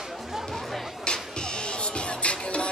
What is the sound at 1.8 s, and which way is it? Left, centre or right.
Music, left.